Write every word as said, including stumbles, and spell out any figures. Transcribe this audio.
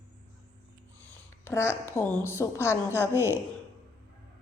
พระผงสุพรรณค่ะพี่